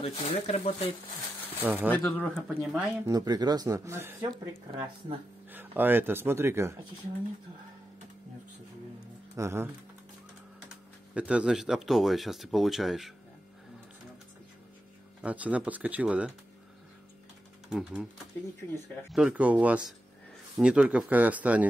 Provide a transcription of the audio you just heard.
Человек работает. Ага. Мы друг друга понимаем. Ну, прекрасно. У нас все прекрасно. А это, смотри-ка. А тишины нету? Нет, к сожалению, нет. Ага. Это, значит, оптовая сейчас ты получаешь. Да. Цена подскочила. А цена подскочила, да? Угу. Ты ничего не скажешь. Только у вас, не только в Казахстане.